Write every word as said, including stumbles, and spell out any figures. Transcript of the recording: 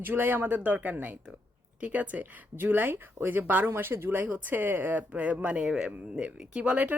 জুলাই আমাদের দরকার নাই তো, ঠিক আছে? জুলাই ওই যে বারো মাসে জুলাই হচ্ছে, মানে কি বলে এটা?